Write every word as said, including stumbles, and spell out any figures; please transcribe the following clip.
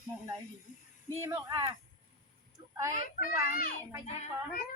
หมกไหนหิ มีหมกอ่ะ ไอ้ลุงวางมีไฟแช็กเหรอ